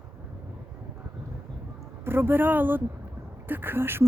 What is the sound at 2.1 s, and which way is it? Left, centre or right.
A woman's voice, right.